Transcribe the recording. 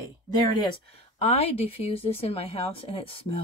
There it is. I diffuse this in my house and it smells.